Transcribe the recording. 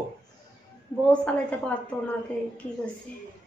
বউ চালাইতে পারতো না, কি করছে।